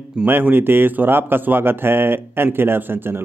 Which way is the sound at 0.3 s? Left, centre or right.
Right.